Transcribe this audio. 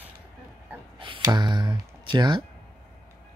Fajar.